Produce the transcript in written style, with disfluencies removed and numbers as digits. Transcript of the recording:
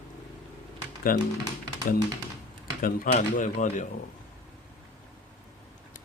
กันพลาดด้วยเพราะเดี๋ยว